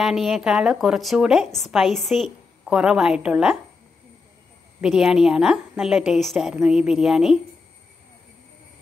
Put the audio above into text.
ബിരിയാണിയേക്കാൾ കുറച്ചുകൂടെ സ്പൈസി കുറവായിട്ടുള്ള ബിരിയാണിയാണ്. നല്ല ടേസ്റ്റായിരുന്നു ഈ ബിരിയാണി.